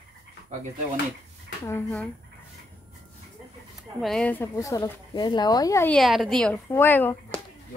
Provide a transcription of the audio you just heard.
Para que esté bonito. Ajá. Bueno, ya se puso lo que es la olla y ardió el fuego.